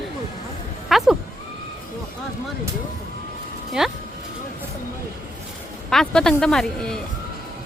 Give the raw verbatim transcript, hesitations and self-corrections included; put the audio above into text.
હાસુ? હા, પાંચ પતંગ તમારી એ.